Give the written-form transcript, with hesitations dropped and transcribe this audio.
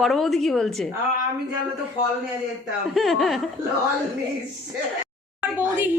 বড় বৌদি কি বলছে? আমি জানো তো ফল নিয়ে যেতাম, ফল নিয়ে। বৌদি।